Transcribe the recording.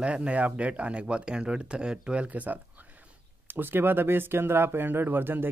है नया अपडेट आने के बाद एंड्रॉयड 12 के साथ। उसके बाद अभी इसके अंदर आप एंड्रॉयड वर्जन देख।